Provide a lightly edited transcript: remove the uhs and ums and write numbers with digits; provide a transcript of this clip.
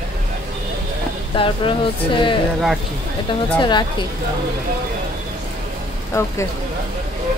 তারপরে হচ্ছে রাখি, এটা হচ্ছে রাখি। ওকে।